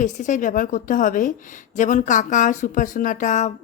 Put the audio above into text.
pesticide ব্যবহার করতে হবে, যেমন কাকা, সুপার সোনাটা,